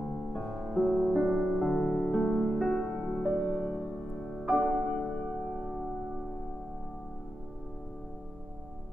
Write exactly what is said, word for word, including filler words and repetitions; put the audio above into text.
(no speech)